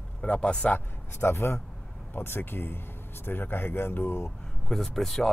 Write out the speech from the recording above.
Para passar esta van, pode ser que esteja carregando coisas preciosas.